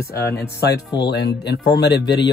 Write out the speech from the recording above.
An insightful and informative video.